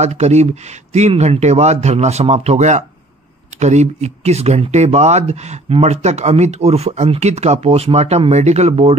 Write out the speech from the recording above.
करीब 3 घंटे बाद धरना समाप्त हो गया। करीब 21 घंटे बाद मृतक अमित उर्फ अंकित का postmortem medical board.